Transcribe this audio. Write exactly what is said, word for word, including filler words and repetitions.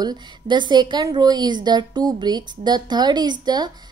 The second row is the two bricks. The third is the